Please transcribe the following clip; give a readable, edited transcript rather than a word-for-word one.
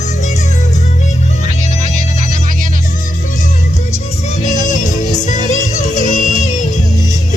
मागे ना, मागे ना दादा, मागे ना.